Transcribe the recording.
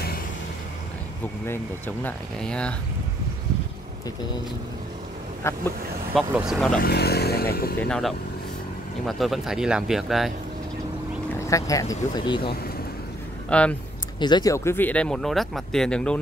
Đấy, vùng lên để chống lại cái áp bức bóc lột sức lao động ngày quốc tế lao động. Nhưng mà tôi vẫn phải đi làm việc đây. Đấy, khách hẹn thì cứ phải đi thôi. Thì giới thiệu quý vị đây một lô đất mặt tiền đường Đô.